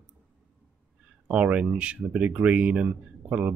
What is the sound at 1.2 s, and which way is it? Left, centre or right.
Speech, centre.